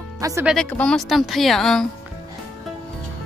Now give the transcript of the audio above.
Asa bedek kwbangma stam thaya ang.